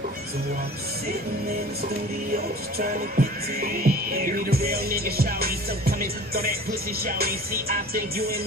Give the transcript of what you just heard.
So I'm sitting in the studio just trying to get to you. You need a real nigga shouty, so come and throw that pussy shouty. See, I think you and